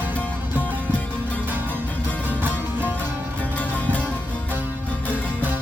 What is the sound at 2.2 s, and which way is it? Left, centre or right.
Music, right.